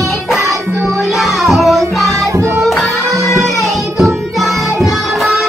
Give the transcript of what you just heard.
सासूला ओ सासूबाई, तुमचा.